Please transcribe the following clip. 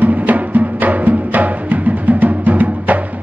(no speech)